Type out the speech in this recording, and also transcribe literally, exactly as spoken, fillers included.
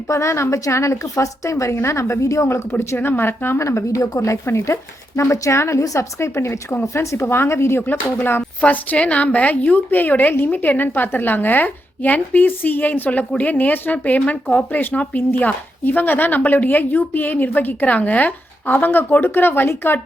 இப்போ தான் நம்ம சேனலுக்கு ஃபஸ்ட் டைம் வரீங்கன்னா, நம்ம வீடியோ உங்களுக்கு பிடிச்சிருந்தா மறக்காமல் நம்ம வீடியோக்கு ஒரு லைக் பண்ணிவிட்டு நம்ம சேனலையும் சப்ஸ்கிரைப் பண்ணி வச்சுக்கோங்க ஃப்ரெண்ட்ஸ். இப்போ வாங்க, வீடியோக்குள்ளே போகலாம். ஃபர்ஸ்ட்டு நாம் யூபிஐயோட லிமிட் என்னன்னு பார்த்துடலாங்க. என்பிசிஐன்னு சொல்லக்கூடிய National Payment Corporation of India, இவங்க தான் நம்மளுடைய யூபிஐ நிர்வகிக்கிறாங்க. அவங்க கொடுக்குற வழிகாட்டு.